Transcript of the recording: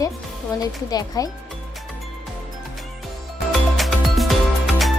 তোমাদের একটু দেখাই।